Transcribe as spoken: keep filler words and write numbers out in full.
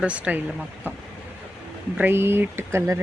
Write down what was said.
Style మొత్తం bright colour.